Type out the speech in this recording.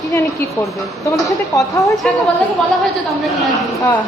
কি জানি কি করবে। তোমাদের সাথে কথা হয়েছে? হ্যাঁ, গোপালদাকে বলা হয়েছে তো আমরা নিয়ে আসবো। হ্যাঁ।